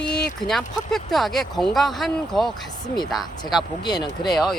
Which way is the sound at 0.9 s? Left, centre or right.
Centre.